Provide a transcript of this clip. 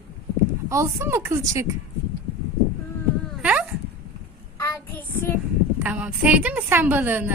Olsun mu kılçık? Ha? Alkışı. Tamam. Sevdin mi sen balığını?